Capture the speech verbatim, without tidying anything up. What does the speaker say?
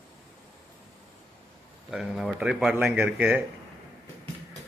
நம்ம ட்ரைபாட்லாம் இங்கே இருக்குது.